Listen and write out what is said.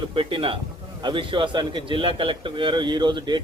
పెట్టిన అవిశ్వాసానికి జిల్లా కలెక్టర్ గారు ఈ రోజు డేట్.